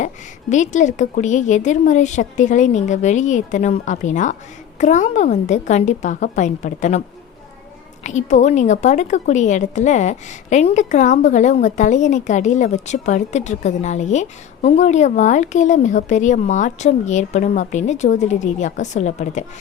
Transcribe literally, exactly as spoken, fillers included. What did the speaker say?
வீட்டில் இருக்கக்கூடிய எதிர்மறை சக்திகளை நீங்கள் வெளியேற்றணும் அப்படின்னா கிராம்பை வந்து கண்டிப்பாக பயன்படுத்தணும். இப்போது நீங்கள் படுக்கக்கூடிய இடத்துல ரெண்டு கிராம்புகளை உங்கள் தலையணைக்கு அடியில் வச்சு படுத்துட்டு இருக்கிறதுனாலேயே உங்களுடைய வாழ்க்கையில் மிகப்பெரிய மாற்றம் ஏற்படும் அப்படின்னு ஜோதிட ரீதியாக சொல்லப்படுது.